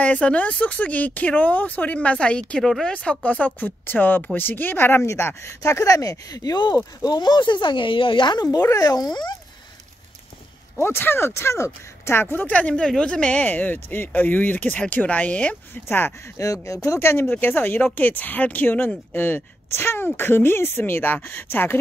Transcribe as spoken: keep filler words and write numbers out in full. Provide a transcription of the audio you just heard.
에서는 쑥쑥 이 킬로그램, 소림마사 이 킬로그램를 섞어서 굳혀 보시기 바랍니다. 자, 그 다음에 요, 어머 세상에, 야는 뭐래요? 어, 창흑, 창흑. 자, 구독자님들 요즘에 이렇게 잘 키우나이. 자, 어, 구독자님들께서 이렇게 잘 키우는 어, 창금이 있습니다. 자, 그리고